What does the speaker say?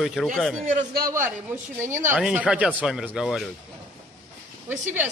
Руками. Я с ними разговариваю, мужчина, не надо. Они не хотят с вами разговаривать. Вы себя.